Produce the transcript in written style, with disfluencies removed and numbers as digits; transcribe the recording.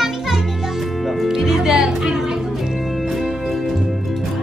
আমি খাই দিলাম। পিরিচ দেন, পিরিচ।